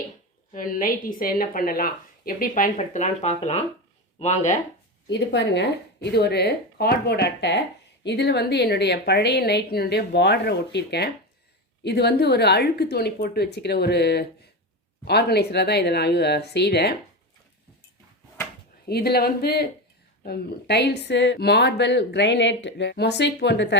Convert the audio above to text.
நைட்டிஸை என்ன பண்ணலாம், எப்படி பயன்படுத்தலாம்னு பார்க்கலாம் வாங்க. இது பாருங்கள், இது ஒரு கார்ட்போர்டு அட்டை. இதில் வந்து என்னுடைய பழைய நைட்டினுடைய பார்டரை ஒட்டியிருக்கேன். இது வந்து ஒரு அழுக்கு துணி போட்டு வச்சுக்கிற ஒரு ஆர்கனைசராக தான் இதை நான் செய்தேன். இதில் வந்து tiles, marble, granite, mosaic போன்ற.